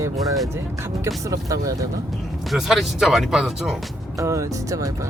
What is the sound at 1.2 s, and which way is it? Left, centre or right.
Speech, right.